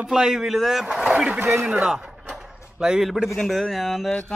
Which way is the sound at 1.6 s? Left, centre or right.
Centre.